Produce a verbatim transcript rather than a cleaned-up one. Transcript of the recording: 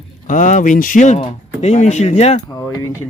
Ah, windshield. Oo. Yan yung windshield niya. Oo, yung windshield.